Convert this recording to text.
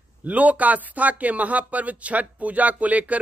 लोक आस्था के महापर्व छठ पूजा को लेकर।